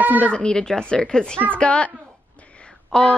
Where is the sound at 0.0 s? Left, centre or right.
Right.